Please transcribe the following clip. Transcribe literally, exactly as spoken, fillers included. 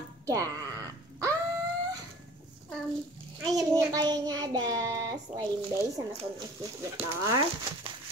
Ada ah, Um, ini kayaknya ada slime base sama slime activator.